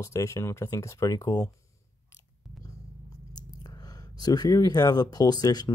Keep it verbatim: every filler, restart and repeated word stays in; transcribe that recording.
Station, which I think is pretty cool. So here we have the pull station.